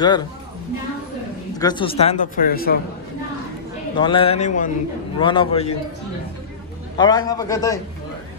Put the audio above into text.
Good. It's good to stand up for yourself. Don't let anyone run over you. All right, have a good day.